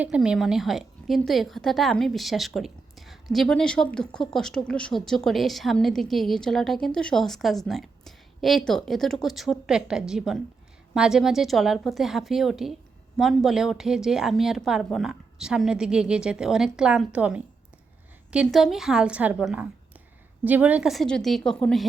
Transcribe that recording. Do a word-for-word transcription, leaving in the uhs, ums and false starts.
একটা মেয়ে মনে হয়, কিন্তু এ কথাটা আমি বিশ্বাস করি। জীবনে সব দুঃখ কষ্টগুলো সহ্য করে সামনের দিকে এগিয়ে চলাটা কিন্তু সহজ কাজ নয়। এই তো এতটুকু ছোট্ট একটা জীবন, মাঝে মাঝে চলার পথে হাঁফিয়ে উঠি, মন বলে ওঠে যে আমি আর পারবো না সামনের দিকে এগিয়ে যেতে, অনেক ক্লান্ত আমি, কিন্তু আমি হাল ছাড়বো না। জীবনের কাছে যদি কখনো।